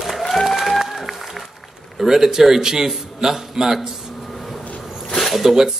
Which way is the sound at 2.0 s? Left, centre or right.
Centre.